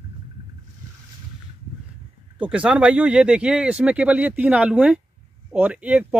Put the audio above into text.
तो किसान भाइयों ये देखिए, इसमें केवल ये 3 आलू हैं और एक।